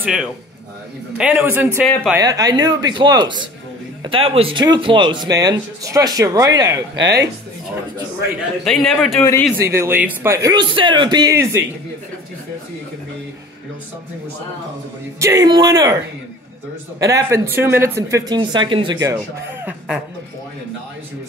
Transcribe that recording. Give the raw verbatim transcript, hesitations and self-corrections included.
Two. And it was in Tampa. I, I knew it'd be close. But that was too close, man. Stress you right out, eh? Right out. They never do it easy, the Leafs, but who said it would be easy? It can be a fifty fifty. It can be, you know, something where someone comes in, but Game winner! It happened two minutes and fifteen seconds ago. From the point, and Knies, who was